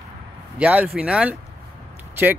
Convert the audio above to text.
Ya al final, checa.